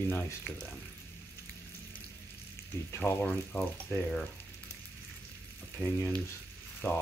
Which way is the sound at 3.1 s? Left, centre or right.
Left.